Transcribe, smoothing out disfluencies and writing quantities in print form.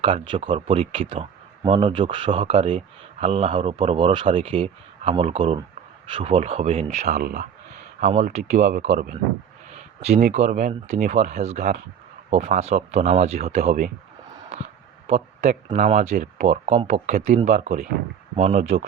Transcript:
কার্যকর, পরীক্ষিত। মনোযোগ সহকারে আল্লাহর উপর ভরসা রেখে আমল করুন, সুফল হবে ইনশাআল্লাহ। আমলটি কীভাবে করবেন? যিনি করবেন তিনি পরহেজগার ও পাঁচ ওয়াক্ত নামাজি হতে হবে। প্রত্যেক নামাজের পর কমপক্ষে তিনবার করে মনোযোগ।